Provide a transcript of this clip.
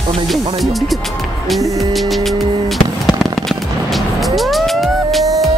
Ona hiyo, ona hiyo.